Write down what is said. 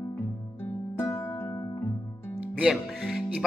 Bien, y